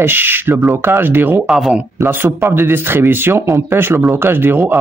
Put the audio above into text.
Le blocage des roues avant. La soupape de distribution empêche le blocage des roues.